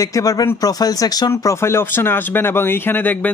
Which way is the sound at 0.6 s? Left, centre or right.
Left.